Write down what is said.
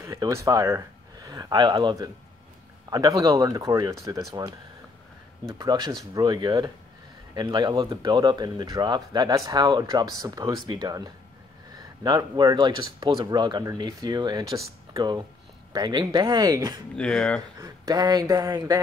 It was fire. I loved it. I'm definitely gonna learn the choreo to this one. The production's really good, and like I love the build up and the drop. That's how a drop's supposed to be done. Not where it like just pulls a rug underneath you and just go bang bang bang. Yeah. Bang bang bang.